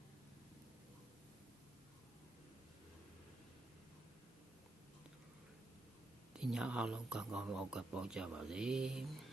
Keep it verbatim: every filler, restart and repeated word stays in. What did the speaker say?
ဒီညအားလုံးကောင်းကောင်းအောက်ကပေါက်ကြပါစေ။